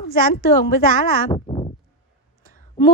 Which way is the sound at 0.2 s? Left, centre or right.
Left.